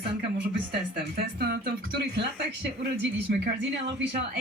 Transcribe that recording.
Piosenka może być testem. Testem na to, w których latach się urodziliśmy. Cardinal Official.